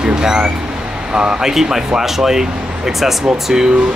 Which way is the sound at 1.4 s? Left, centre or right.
Centre.